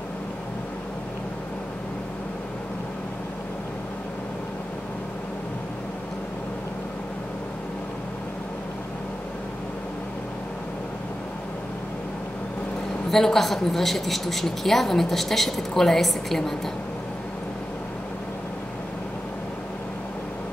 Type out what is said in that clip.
ולוקחת מברשת טשטוש נקייה ומטשטשת את כל העסק למטה.